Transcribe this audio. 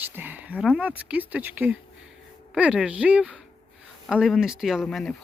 Бачите, гранат з кісточки пережив, але вони стояли в мене в